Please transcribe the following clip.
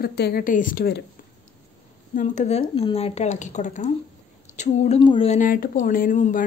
പ്രത്യേക ടേസ്റ്റ് വരും. നമുക്കിത് നന്നായിട്ട് ഇളക്കി കൊടുക്കാം. ചൂട് മുഴുവനായിട്ട് പോണതിന് മുമ്പാണ്.